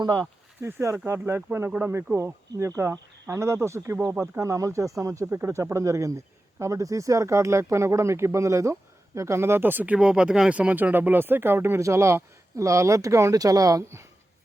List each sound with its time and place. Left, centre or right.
0.6 s speech: right
5.2 s speech: right